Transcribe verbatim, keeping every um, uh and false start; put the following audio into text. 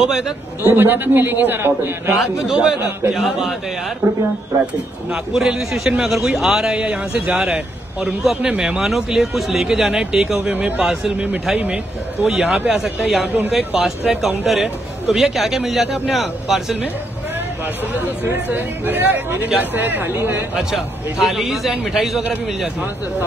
दो बजे तक? दो बजे तक मिलेगी सर आपको यहाँ। रात में दो बजे तक? क्या बात है यार। नागपुर रेलवे स्टेशन में अगर कोई आ रहा है या यहाँ से जा रहा है और उनको अपने मेहमानों के लिए कुछ लेके जाना है टेक अवे में, पार्सल में, मिठाई में, तो वो यहाँ पे आ सकता है। यहाँ पे उनका एक fast track counter है। तो भैया क्या क्या मिल जाता है अपने पार्सल में? पार्सल में तो स्वीट्स है, क्या है, थाली है। अच्छा, थालीज एंड मिठाई वगैरह भी मिल जाती है। हाँ सर।